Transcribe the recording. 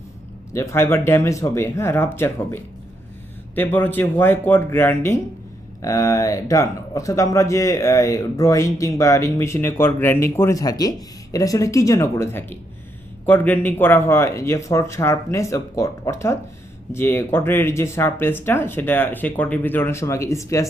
যে fibre damage হবে, হ্যাঁ, রাপচার হবে। তারপর হচ্ছে why cot grinding done, অর্থাৎ আমরা যে ড্রয়িং কিংবা রিং মেশিনে কট গ্রাইন্ডিং করে থাকি, এটা আসলে কী জন্য করে থাকি? কট গ্রাইন্ডিং করা হয় যে for sharpness of কট, অর্থাৎ যে কটের যে শার্পনেসটা সেটা সেই কটের ভিতরে অনেক সময় স্ক্র্যাচ।